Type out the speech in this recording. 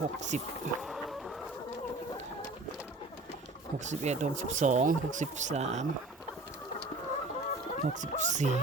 60 61 62 63 64.